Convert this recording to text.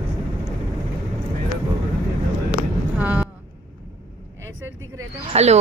हाँ, ऐसे दिख रहे थे। हेलो।